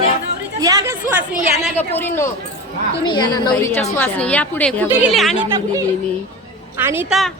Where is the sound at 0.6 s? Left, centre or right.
Centre.